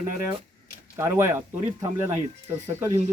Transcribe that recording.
करणाऱ्या कारवाया त्वरित थांबल्या नाहीत तर सकल हिंदू.